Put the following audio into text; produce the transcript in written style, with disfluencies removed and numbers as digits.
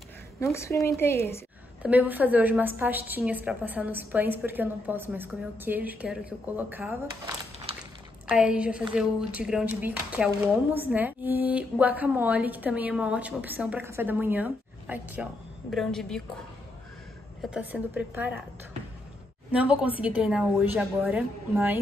Nunca experimentei esse. Também vou fazer hoje umas pastinhas pra passar nos pães, porque eu não posso mais comer o queijo, que era o que eu colocava. Aí a gente vai fazer o de grão de bico, que é o hummus, né? E guacamole, que também é uma ótima opção pra café da manhã. Aqui, ó, grão de bico já tá sendo preparado. Não vou conseguir treinar hoje agora, mas